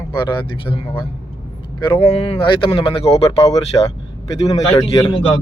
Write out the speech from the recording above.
Para di masyadong makan. Pero kung nakita mo naman nag-overpower siya, pwede mo naman i-third gear. Kahit hindi mo.